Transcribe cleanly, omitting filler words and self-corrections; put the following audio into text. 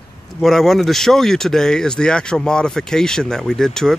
What I wanted to show you today is the actual modification that we did to it.